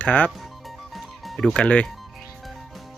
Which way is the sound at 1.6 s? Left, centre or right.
Centre.